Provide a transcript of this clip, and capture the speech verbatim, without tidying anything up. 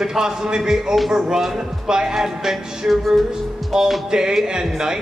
To constantly be overrun by adventurers all day and night.